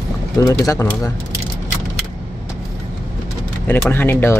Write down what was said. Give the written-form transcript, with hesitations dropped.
Tôi lấy cái rắc của nó ra. Đây là con Highlander.